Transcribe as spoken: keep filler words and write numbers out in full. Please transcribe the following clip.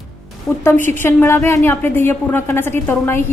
उत्तम शिक्षण मिळावे आणि आपले ध्येय पूर्ण करण्यासाठी तरुणाई ही.